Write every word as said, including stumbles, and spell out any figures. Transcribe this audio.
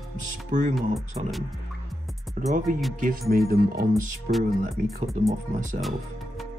Sprue marks on them. I'd rather you give me them on sprue and let me cut them off myself.